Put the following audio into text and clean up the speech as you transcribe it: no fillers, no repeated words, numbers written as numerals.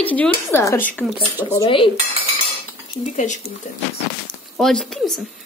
Gidiyoruz da. Karışık yumurta yapacağız. Bey. Çünkü karışık yumurta yapacağız. O ciddi misin?